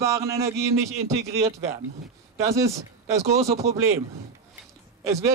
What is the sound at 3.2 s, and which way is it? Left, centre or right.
Speech, right.